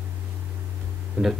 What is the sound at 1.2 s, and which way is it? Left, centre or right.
Speech, centre.